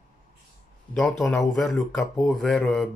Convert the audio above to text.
dont on a ouvert le capot vers